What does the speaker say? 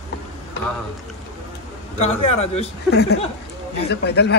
हाँ। कहाँ से आ रहा जोश? यहाँ से पैदल।